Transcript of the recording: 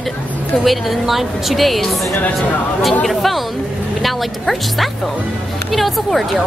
Who waited in line for 2 days, didn't get a phone, would now like to purchase that phone. You know, it's a whole ordeal.